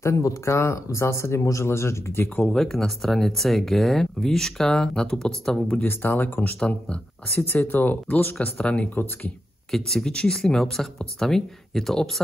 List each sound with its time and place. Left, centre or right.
0.0 s speech: left
2.2 s speech: left
2.5 s speech: centre
5.9 s speech: left
6.6 s speech: centre
7.4 s speech: left
9.7 s speech: centre